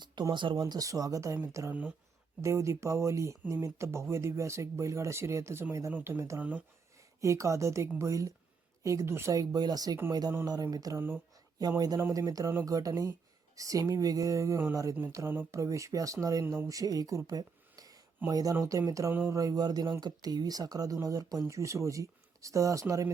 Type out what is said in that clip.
तुम्हा सर्वांचं स्वागत आहे मित्रांनो. देव दीपावली निमित्त भव्य दिव्य असं एक बैलगाडा शर्यतीचं मैदान होतं मित्रांनो. एक आदत एक बैल, एक दुसरा एक बैल असं एक मैदान होणार आहे मित्रांनो. या मैदानामध्ये मित्रांनो, गट आणि सेमी वेगळे वेगळे होणार आहेत मित्रांनो. प्रवेश फी असणार आहे 901 रुपये. मैदान होतं आहे मित्रांनो रविवार दिनांक 23/11/2025 रोजी. स्थळ असणार आहे.